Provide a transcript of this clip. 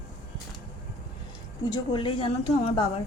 পুজো করলেই জানো তো আমার বাবার।